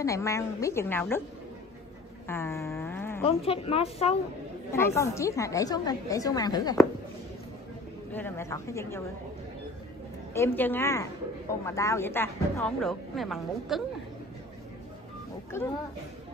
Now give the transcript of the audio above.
Cái này mang biết chừng nào đứt. À. Con thích má sâu. Cái này có một chiếc hả? Để xuống coi, để xuống mang thử coi. Đưa ra mẹ thọt cái chân vô coi. Êm chân á. Ô mà đau vậy ta. Nó không được, cái này bằng mũ cứng. Mũ cứng.